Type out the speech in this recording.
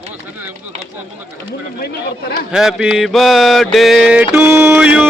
Happy birthday to you.